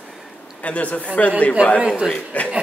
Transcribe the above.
And there's a friendly rivalry.